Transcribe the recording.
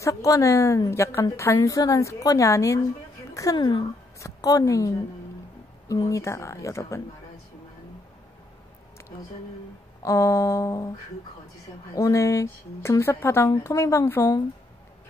사건은 약간 단순한 사건이 아닌 큰 사건입니다, 여러분. 오늘 금사파당 토미방송.